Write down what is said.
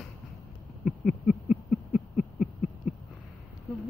Ну.